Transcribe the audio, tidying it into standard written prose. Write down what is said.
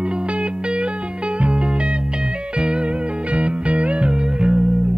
(no speech)